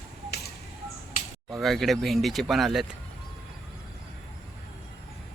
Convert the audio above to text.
बघा, इकडे भेंडीचे पण आलेत.